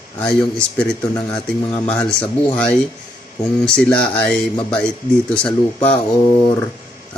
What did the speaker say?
Yung espiritu ng ating mga mahal sa buhay, kung sila ay mabait dito sa lupa or